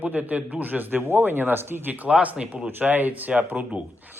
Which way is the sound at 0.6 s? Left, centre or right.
Right.